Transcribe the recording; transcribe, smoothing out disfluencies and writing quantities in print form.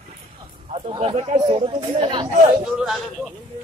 आता काय सोडतच नाही.